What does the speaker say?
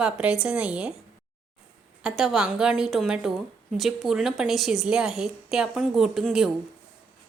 वापरायचं नाही आहे. आता वांगं आणि टोमॅटो जे पूर्णपणे शिजले आहेत ते आपण घोटून घेऊ.